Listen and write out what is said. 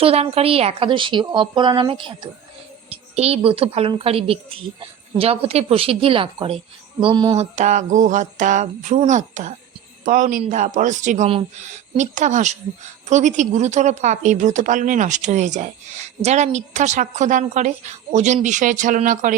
প্রদানকারী একাদশী অপরা নামে খ্যাত। এই ব্রত পালনকারী ব্যক্তি জগতে প্রসিদ্ধি লাভ করে। ব্রহ্মহত্যা, গোহত্যা, ভ্রূণ হত্যা, পরনিন্দা, পরস্ত্রী গমন, মিথ্যা ভাষণ প্রভৃতি গুরুতর পাপ এই ব্রত পালনে নষ্ট হয়ে যায়। যারা মিথ্যা সাক্ষ্য দান করে, ওজন বিষয়ে ছলনা করে।